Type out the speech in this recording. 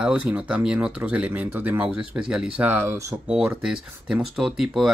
Sino también otros elementos de mouse especializados, soportes. Tenemos todo tipo de